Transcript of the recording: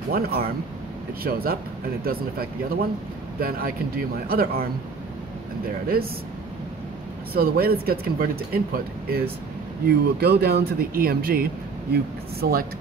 One arm, it shows up and it doesn't affect the other one. Then I can do my other arm, and there it is. So the way this gets converted to input is you go down to the EMG, you select